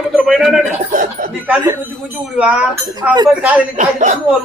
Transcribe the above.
நீ கண்ணு குத்தி குத்தி விடுவான். அவன் போய் காதலி காதலி. ஒரு.